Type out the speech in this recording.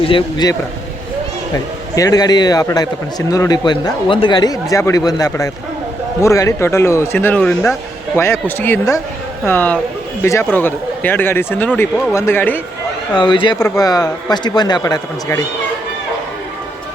ವಿಜಯಪುರ ಗಾಡಿ. ಎರಡು ಗಾಡಿ ಆಪ್ರೇಟ್ ಆಗುತ್ತೆ ಫ್ರೆಂಡ್ಸ್ ಸಿಂಧನೂರು ಡಿಪೋಯಿಂದ. ಒಂದು ಗಾಡಿ ಬಿಜಾಪುರ ಡಿಪೋಯಿಂದ ಆಪ್ರೇಟ್ ಆಗುತ್ತೆ. ಮೂರು ಗಾಡಿ ಟೋಟಲು ಸಿಂಧನೂರಿಂದ ವಯಾ ಕುಷ್ಟಗಿಯಿಂದ ಬಿಜಾಪುರ ಹೋಗೋದು. ಎರಡು ಗಾಡಿ ಸಿಂಧನೂರು ಡಿಪೋ, ಒಂದು ಗಾಡಿ ವಿಜಯಪುರ ಫಸ್ಟ್ ಡಿಪೋಯಿಂದ ಆಪ್ರೇಟ್ ಆಗುತ್ತೆ ಫ್ರೆಂಡ್ಸ್ ಗಾಡಿ.